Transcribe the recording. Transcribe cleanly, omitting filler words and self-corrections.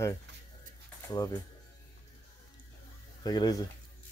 Hey, I love you. Take it easy.